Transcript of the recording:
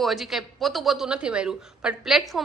હજી કઈ પોતું બોતું નથી માર્યું, પણ પ્લેટફોર્મ.